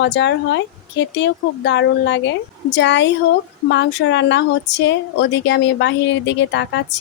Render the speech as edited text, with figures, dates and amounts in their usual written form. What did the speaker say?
মজার হয়, খেতেও খুব দারুণ লাগে। যাই হোক, মাংস রান্না হচ্ছে, ওদিকে আমি বাহিরের দিকে তাকাচ্ছি।